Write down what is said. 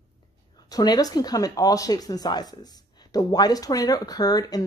Tornadoes can come in all shapes and sizes. The widest tornado occurred in